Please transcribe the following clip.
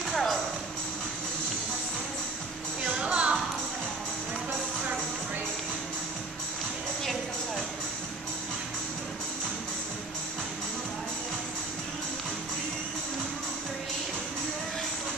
Curl. Feel a little off. We're supposed to start with the right hand. Yes, I'm sorry. 3.